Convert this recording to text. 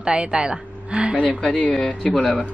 待一待了。买点快递寄过来吧。